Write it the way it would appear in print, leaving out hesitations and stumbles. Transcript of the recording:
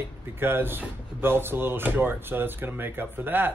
Because the belt's a little short, so that's gonna make up for that.